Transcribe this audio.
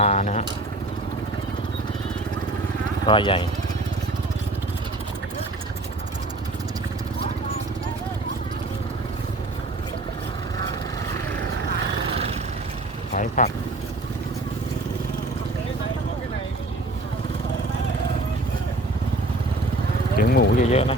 นะฮะ ปลาใหญ่ ขายผัก เขียงหมูเยอะๆนะ